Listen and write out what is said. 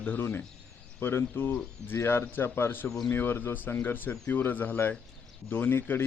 धरू नये. परंतु GRच्या पार्श्वभूमीवर जो संघर्ष तीव्र झाला आहे, दोन्हीकडे.